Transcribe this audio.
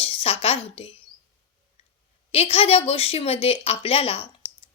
साकार होते. एखाद्या गोष्टीमध्ये आपल्याला.